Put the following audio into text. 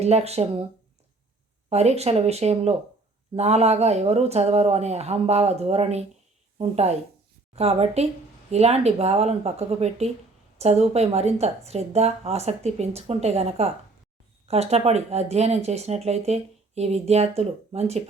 నిర్లక్ష్యము, పరీక్షల విషయంలో నాలాగా ఎవరూ చదవరు అనే అహంభావ ధోరణి ఉంటాయి. కాబట్టి ఇలాంటి భావాలను పక్కకు పెట్టి చదువుపై మరింత శ్రద్ధ, ఆసక్తి పెంచుకుంటే గనక, కష్టపడి అధ్యయనం చేసినట్లయితే ఈ విద్యార్థులు మంచి.